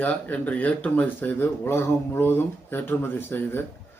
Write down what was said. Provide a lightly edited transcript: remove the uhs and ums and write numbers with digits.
என்று ஏற்றுமதி செய்து உலகம் முழுவதும் ஏற்றுமதி செய்து.